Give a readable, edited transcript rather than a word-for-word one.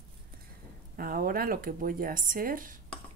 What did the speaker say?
Ahora lo que voy a hacer.